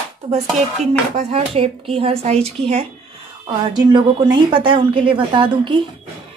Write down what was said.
तो बस cake tin मेरे पास हर शेप की, हर साइज की है। और जिन लोगों को नहीं पता है उनके लिए बता दूं कि